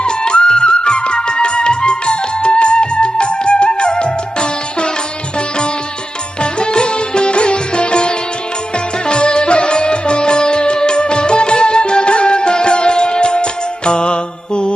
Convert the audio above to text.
ఆ.